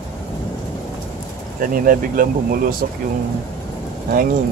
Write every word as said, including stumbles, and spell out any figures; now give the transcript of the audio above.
Kanina biglang bumulusok yung hangin.